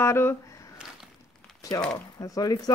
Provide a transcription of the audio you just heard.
Tja, was soll ich sagen?